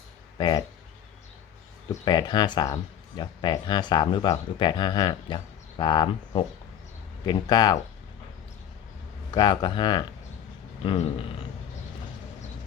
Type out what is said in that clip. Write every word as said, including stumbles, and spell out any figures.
แปด หรือแปดห้าสามเดี๋ยวแปดห้าสามหรือเปล่าหรือแปดห้าห้าเดี๋ยวสามหก เป็นเก้า เก้ากับห้า อืม